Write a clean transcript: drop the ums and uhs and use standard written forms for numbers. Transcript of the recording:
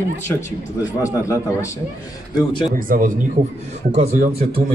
Trzecim, to też ważna data właśnie, był część zawodników ukazujący tłumy.